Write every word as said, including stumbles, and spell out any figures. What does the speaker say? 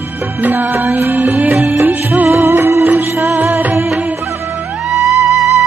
নাই এই সংসারে।